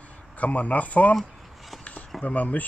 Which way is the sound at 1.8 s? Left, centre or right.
Left.